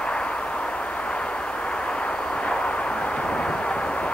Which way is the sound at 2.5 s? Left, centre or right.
Left.